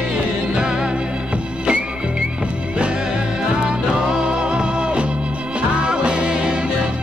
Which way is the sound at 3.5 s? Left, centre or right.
Centre.